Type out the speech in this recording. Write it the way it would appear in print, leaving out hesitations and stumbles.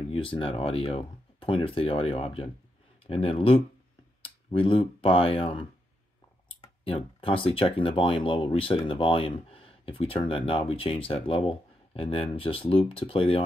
Using that audio pointer to the audio object. And then loop, we loop by constantly checking the volume level, resetting the volume. If we turn that knob, we change that level, and then just loop to play the